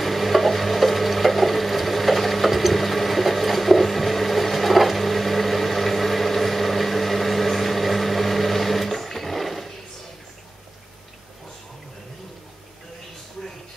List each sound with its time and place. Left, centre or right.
0.0 s wood: centre